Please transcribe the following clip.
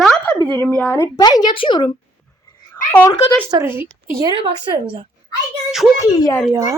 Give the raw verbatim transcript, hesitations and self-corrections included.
Ne yapabilirim yani? Ben yatıyorum. Arkadaşlar, yere baksanıza. Çok iyi yer ya.